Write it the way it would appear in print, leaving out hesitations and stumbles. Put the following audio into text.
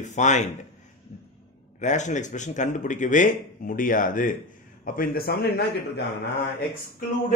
Find. Rational expression கண்டுபிடிக்கவே முடியாது. அப்ப இந்த சம்ல என்ன கேட்டிருக்காங்கன்னா, எக்ஸ்க்ளூடட்.